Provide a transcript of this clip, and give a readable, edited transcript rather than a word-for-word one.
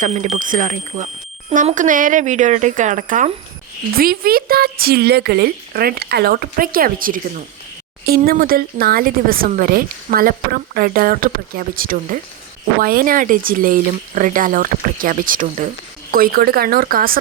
Comment ബോക്സിൽ അറിയിക്കുക. നമുക്ക് നേരെ വീഡിയോയിലേക്ക് കടക്കാം. വിവിധ ജില്ലകളിൽ റെഡ് അലേർട്ട് പ്രഖ്യാപിച്ചിരിക്കുന്നു. ഇന്ന് മുതൽ 4 ദിവസം വരെ മലപ്പുറം റെഡ് അലേർട്ട് പ്രഖ്യാപിച്ചിട്ടുണ്ട്. വയനാട് ജില്ലയിലും റെഡ് അലേർട്ട് പ്രഖ്യാപിച്ചിട്ടുണ്ട്. കോഴിക്കോട്, കണ്ണൂർ,